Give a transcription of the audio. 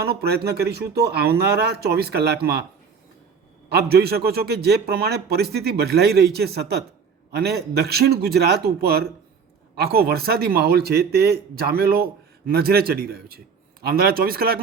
પ્રયત્ન કરીશું તો આવનારા 24 કલાકમાં આપ જોઈ શકો છો કે જે પ્રમાણે પરિસ્થિતિ બદલાઈ રહી છે સતત અને દક્ષિણ ગુજરાત ઉપર આખો વરસાદી માહોલ છે તે જામેલો નજરે ચડી રહ્યો છે. આવનારા 24 કલાકમાં.